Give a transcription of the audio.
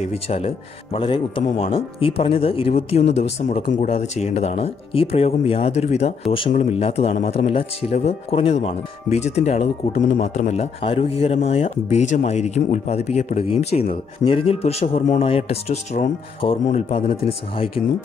സേവിച്ചാൽ വളരെ ഉത്തമമാണ്. ഈ പറഞ്ഞത് 21 ദിവസം മുടക്കം കൂടാതെ ചെയ്യേണ്ടതാണ്. ഈ പ്രയോഗം യാതൊരുവിധ ദോഷങ്ങളും ഇല്ലാത്തതാണ്. മാത്രമല്ല ചിലവ് കുറഞ്ഞതുമാണ്. ബീജത്തിന്റെ അളവ് കൂട്ടുമെന്ന് മാത്രമല്ല ആരോഗ്യകരമായ ബീജമായിരിക്കും ഉൽപ്പാദിപ്പിക്കപ്പെടുകയും ചെയ്യുന്നത്. ഞെരിഞ്ഞിൽ പുരുഷ ഹോർമോണായ ടെസ്റ്റോസ്റ്ററോൺ ഹോർമോൺ ഉൽപ്പാദനത്തിന് സഹായിക്കുന്നു.